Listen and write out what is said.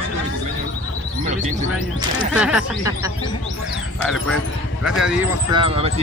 Número 15. Vale, pues, gracias y vamos a esperar a ver si.